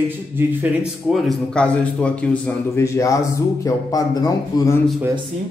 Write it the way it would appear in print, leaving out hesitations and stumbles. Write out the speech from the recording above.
De diferentes cores. No caso, eu estou aqui usando o VGA azul, que é o padrão, por anos foi assim.